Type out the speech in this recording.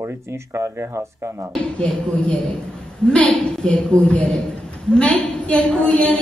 Որից ինչ կարելի է հասկանալ։ 2 3 1 2 3 1 2 3։